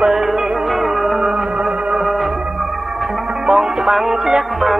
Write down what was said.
ពៅបងច្បាំងឈ្នះខ្មាំង។